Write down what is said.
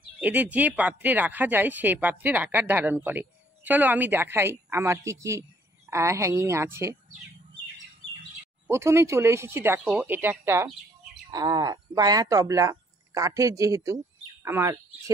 এদের যে পাত্রে রাখা যায় সেই পাত্রের আকার ধারণ করে। চলো আমি দেখাই আমার কি কি হ্যাঙ্গিং আছে। প্রথমে চলে এসেছি, দেখো এটা একটা বায়া তবলা, কাঠের যেহেতু আমার।